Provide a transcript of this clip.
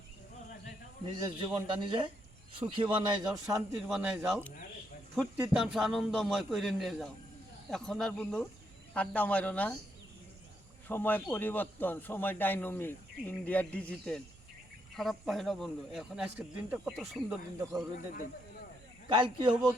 নিজের জীবনটা নিজে সুখী বানায় যাও, শান্তির বানায় যাও, ফুর্তি তামসা আনন্দময় করে নিয়ে যাও। এখন আর বন্ধু আড্ডা মারো না, সময় পরিবর্তন, সময় dynamic, India digital, খারাপ পায় না বন্ধু। এখন আজকের দিনটা কত সুন্দর দিন, দেখো রোদের দিন। কাল কি হবো?